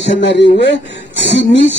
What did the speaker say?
Anareo hoe tsy misy.